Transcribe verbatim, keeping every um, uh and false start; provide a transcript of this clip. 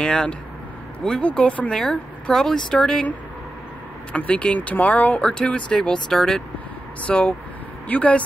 And we will go from there, probably starting, I'm thinking tomorrow or Tuesday we'll start it. So you guys